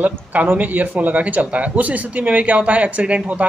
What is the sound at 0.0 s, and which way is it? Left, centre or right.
Speech, right.